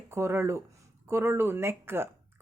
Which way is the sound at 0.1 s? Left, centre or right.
Right.